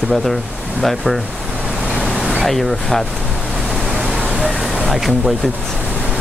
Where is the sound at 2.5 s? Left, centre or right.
Centre.